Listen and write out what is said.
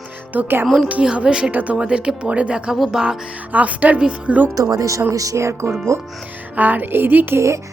তো কেমন কি হবে সেটা তোমাদেরকে পরে দেখাবো বা after before look তোমাদের সঙ্গে শেয়ার করব। আর এইদিকে।